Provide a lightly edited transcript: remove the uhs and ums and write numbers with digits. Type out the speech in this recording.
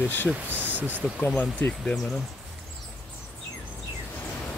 The ships is to come and take them, you know.